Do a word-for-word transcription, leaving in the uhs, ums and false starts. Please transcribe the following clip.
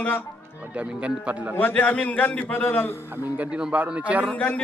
Wadde amin gandi padalal. Wadde amin gandi padalal. Amin gandi no mbaɗon e ceerno. Amin gandi.